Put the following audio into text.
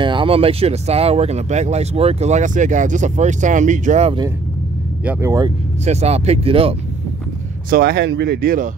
And I'm going to make sure the side work and the back lights work, because like I said, guys, this is the first time me driving it. Yep, it worked since I picked it up. So I hadn't really did a